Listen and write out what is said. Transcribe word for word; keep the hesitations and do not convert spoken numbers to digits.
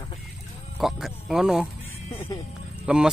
Kok ngono? Lemes.